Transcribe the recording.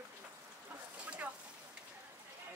こっちは。